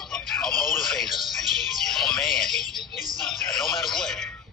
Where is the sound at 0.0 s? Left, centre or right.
Centre.